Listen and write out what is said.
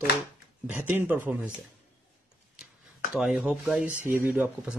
तो बेहतरीन परफॉर्मेंस है। तो I hope guys ये वीडियो आपको पसंद।